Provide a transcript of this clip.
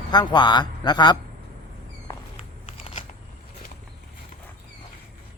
ข้างขวานะครับ